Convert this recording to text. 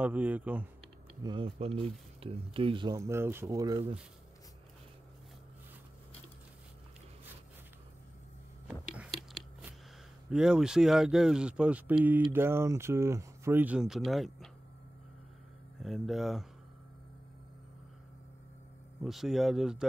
Vehicle, you know, if I need to do something else or whatever. Yeah, we see how it goes. It's supposed to be down to freezing tonight, and we'll see how this